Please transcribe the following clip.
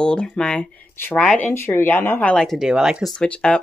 My tried and true. Y'all know how I like to do. I like to switch up.